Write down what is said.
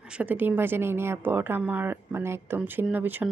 সাথে ডিম ভাজা নিয়ে নিই। আর পরোটা আমার মানে একদম ছিন্ন বিচ্ছিন্ন।